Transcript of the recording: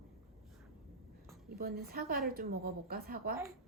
이번엔 사과를 좀 먹어볼까? 사과?